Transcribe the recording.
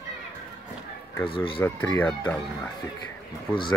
Козу за 3 отдал нафиг. Пусть за